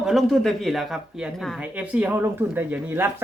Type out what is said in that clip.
ก็ลงทุนแต่พี่แล้วครับพี่แอดมิน ค่ะ ให้ FC เฮาลงทุนแต่เดี๋ยวนี้รับ